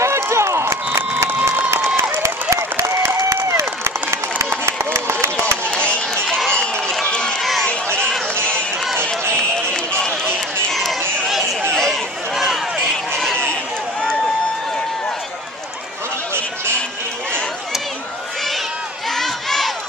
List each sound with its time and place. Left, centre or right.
0.0 s run: right
2.0 s a sound: right
4.6 s a sound: right
6.2 s run: centre
6.5 s run: centre
8.5 s run: right
10.7 s chatter: centre
11.7 s a sound: centre
19.1 s crowd: centre